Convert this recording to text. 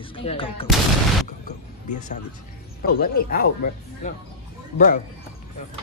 Go, go, go, go, go. Be a savage. Bro, let me out, bro. No. Bro. No.